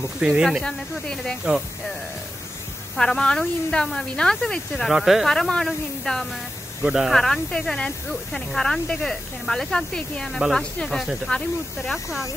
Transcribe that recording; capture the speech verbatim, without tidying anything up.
මුක්තිය තියෙන්නේ. ප්‍රශ්න නැතුව තියෙන දැන් ඔව්. පරමාණු හින්දාම විනාශ වෙච්ච රට, පරමාණු හින්දාම ගොඩාක් කරන්ට් එක නැතු, කියන්නේ කරන්ට් එක කියන්නේ බලශක්තිය කියන ප්‍රශ්නෙට හරිම උත්තරයක් හොයාගෙන.